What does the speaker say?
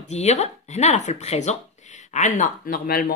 Dire هنا راه في ال présent عندنا normalement.